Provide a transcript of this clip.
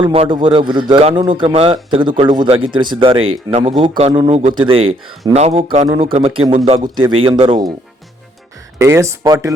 ಮಾಡುವವರ ವಿರುದ್ಧ ಕಾನೂನು ಕ್ರಮ ತೆಗೆದುಕೊಳ್ಳುವುದಾಗಿ ತಿಳಿಸಿದ್ದಾರೆ. ನಮಗೂ ಕಾನೂನು ಗೊತ್ತಿದೆ, ನಾವು ಕಾನೂನು ಕ್ರಮಕ್ಕೆ ಮುಂದಾಗುತ್ತೇವೆ ಎಂದರು. ಎಎಸ್ ಪಾಟೀಲ್.